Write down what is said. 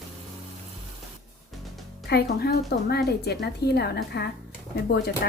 ไข่ของเฮาต้มมาได้7 นาทีแล้วนะคะแม่โบจะตัก